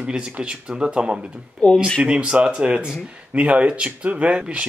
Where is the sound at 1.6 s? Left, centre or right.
Centre.